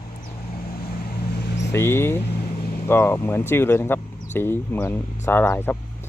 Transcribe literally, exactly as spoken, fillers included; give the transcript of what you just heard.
สี ก็เหมือนชื่อเลยนะครับ สีเหมือนสาหร่ายครับ